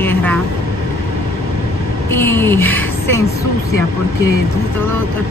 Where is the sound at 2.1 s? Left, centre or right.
Centre.